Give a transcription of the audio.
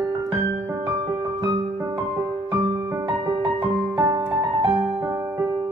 (no speech)